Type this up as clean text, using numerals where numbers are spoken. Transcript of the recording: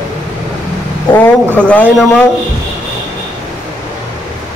ओम खगाय नमः।